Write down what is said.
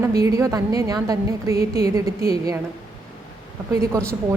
Video തന്നെ ഞാൻ തന്നെ ക്രിയേറ്റ് ചെയ്ത് എഡിറ്റ് ചെയ്യുകയാണ്. അപ്പോൾ ഇത് കുറച്ച്.